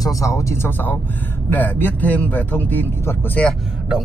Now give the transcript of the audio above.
66 966 để biết thêm về thông tin kỹ thuật của xe. Động.